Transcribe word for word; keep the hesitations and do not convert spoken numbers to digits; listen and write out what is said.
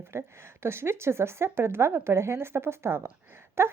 То швидше за все перед вами перегиниста постава. Так.